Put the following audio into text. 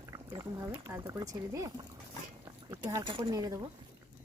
এরকমভাবে আলতো করে ছেড়ে দিয়ে একটু হালকা করে নেড়ে দেবো।